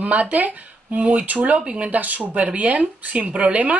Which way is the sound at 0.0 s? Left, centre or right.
Right.